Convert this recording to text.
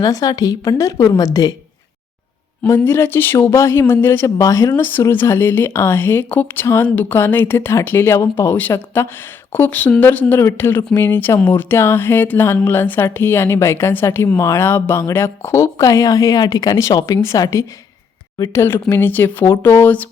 साठी पंढरपूरमध्ये. मंदिराची शोभा ही मंदिराच्या बाहेरूनच सुरू झालेली आहे. खूप छान दुकानं इथे थाटलेली आपण पाहू शकता. खूप सुंदर सुंदर विठ्ठल रुक्मिणीच्या मूर्त्या आहेत. लहान मुलांसाठी आणि बायकांसाठी माळा, बांगड्या खूप काही आहे या ठिकाणी शॉपिंगसाठी. विठ्ठल रुक्मिणीचे फोटोज.